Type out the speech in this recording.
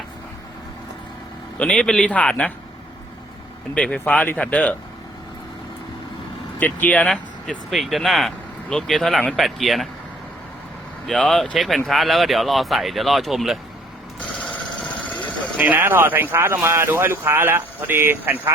ตัวนี้เป็น retard นะ เป็นเบรกไฟฟ้า retarder 7เกียร์นะ7 speed เดินหน้ารวมเกียร์ถอยหลังเป็น8เกียร์นะ เดี๋ยวเช็คแผ่นคลัตช์แล้วก็เดี๋ยวรอใส่เดี๋ยวรอชมเลย นี่นะถอดแผ่นคลัตช์ออกมาดูให้ลูกค้าแล้ว พอดีแผ่นคลัตช์